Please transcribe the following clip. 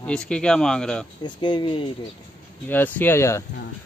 इसकी क्या मांग रहे हो? इसके भी यही रेट है। ये 80,000। हाँ।